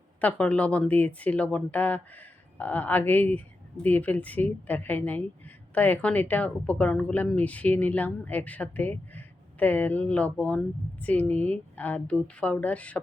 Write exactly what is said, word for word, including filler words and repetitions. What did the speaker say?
তারপর লবণ দিয়েছি, লবণটা আগেই দিয়ে ফেলছি, দেখাই নাই। তো এখন এটা উপকরণগুলো মিশিয়ে নিলাম একসাথে, তেল, লবণ, চিনি আর দুধ পাউডার সব।